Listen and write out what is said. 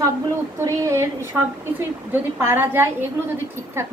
সবগুলো উত্তরই এর সব কিছুই যদি পারা যায়, এগুলো যদি ঠিকঠাক।